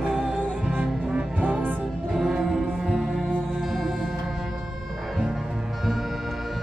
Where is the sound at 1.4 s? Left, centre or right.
Right.